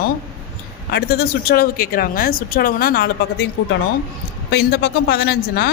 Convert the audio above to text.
அடுத்தது சுற்றளவு கேட்குறாங்க. சுற்றளவுனா 4 பக்கத்தையும் கூட்டணும். இப்போ இந்த பக்கம் 15னா.